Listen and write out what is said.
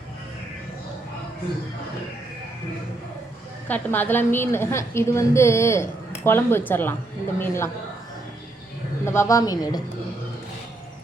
காட்டுமா. அதெல்லாம் மீன். இது வந்து குழம்பு வச்சிடலாம். இந்த மீன்லாம், இந்த வவா மீன் எடு.